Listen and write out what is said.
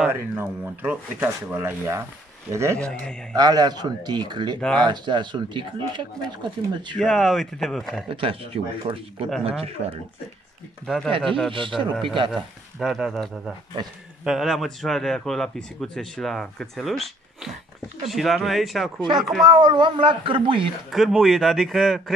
Are înăuntru, uitați-vă la ea, vedeți? Ia. Alea sunt icrele, Da. Astea sunt icrele și acum îi scoatem mățișoarele. Ia uite-te, bă, frate. Uitați ce ușor scot mățișoarele. Da. Ia de aici se rupe, gata. Da. Alea mățișoarele de acolo la pisicuțe și la cățeluși. Și la noi aici cu Și acum o luăm la cârbuit. Cârbuit, adică.